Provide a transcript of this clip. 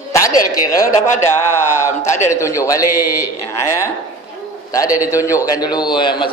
Tak ada kira dah padam, tak ada dia tunjuk balik. Ha, ya? Tak ada dia tunjukkan dulu masa.